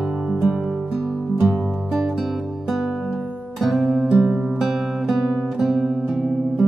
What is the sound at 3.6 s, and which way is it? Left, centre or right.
Guitar, centre.